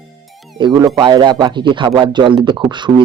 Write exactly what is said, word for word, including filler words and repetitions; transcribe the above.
এগুলো পায়রা পাখিকে খাবার জল দিতে খুব সুবিধা।